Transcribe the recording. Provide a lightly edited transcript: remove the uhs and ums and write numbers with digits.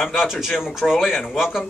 I'm Dr. Jim Crowley, and welcome